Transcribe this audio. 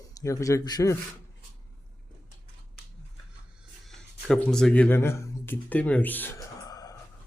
Yapacak bir şey yok. Kapımıza gelene git demiyoruz.